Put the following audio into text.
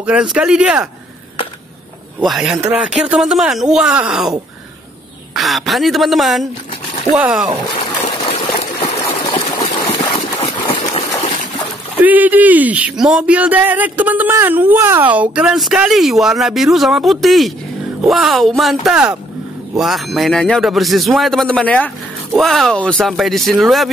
Keren sekali dia. Wah, yang terakhir teman-teman. Wow. Apa nih teman-teman? Wow. Widih, mobil derek teman-teman. Wow, keren sekali. Warna biru sama putih. Wow, mantap. Wah, mainannya udah bersih semua ya teman-teman ya. Wow, sampai di sini dulu ya.